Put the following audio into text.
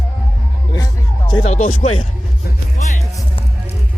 ใช้สองตัวช่วยเหรอ